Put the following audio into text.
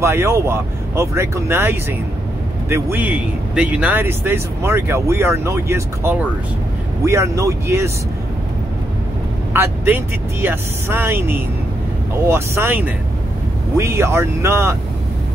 Iowa of recognizing that we, the United States of America, we are not just colors. We are not just identity assigning or assigned. We are not.